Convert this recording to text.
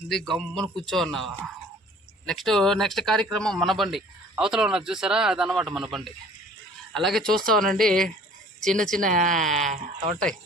గమ్మున కూర్చో ఉన్నావా. నెక్స్ట్ కార్యక్రమం మన బండి అవతల ఉన్నది చూసారా, అదనమాట మన బండి. అలాగే చూస్తా ఉండండి, చిన్న చిన్న ఉంటాయి.